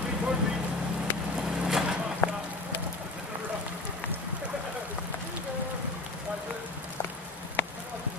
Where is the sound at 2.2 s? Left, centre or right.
Left.